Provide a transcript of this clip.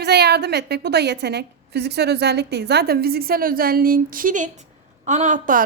Bize yardım etmek, bu da yetenek. Fiziksel özellik değil. Zaten fiziksel özelliğin kilit anahtar.